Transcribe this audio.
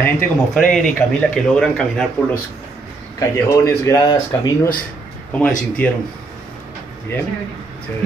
Gente como Freire y Camila que logran caminar por los callejones, gradas, caminos, ¿cómo se sintieron? Bien. Chévere.